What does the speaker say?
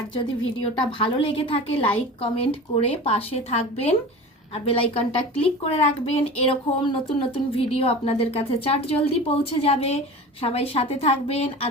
আর যদি ভিডিওটা ভালো লেগে থাকে লাইক কমেন্ট করে পাশে থাকবেন আর বেল আইকনটা ক্লিক করে রাখবেন। এরকম নতুন নতুন ভিডিও আপনাদের কাছে চট জলদি পৌঁছে যাবে। সবাই সাথে থাকবেন।